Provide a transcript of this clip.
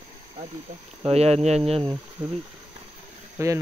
Ah, dito. Oh, yan, yan, yan. Ayan.